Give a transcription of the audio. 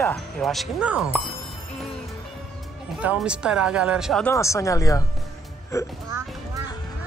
Eu acho que não. Então vamos esperar a galera. Olha a dona Sônia ali, ó.